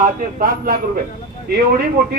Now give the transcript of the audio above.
6 ते 7 लाख रुपये एवढी मोठी.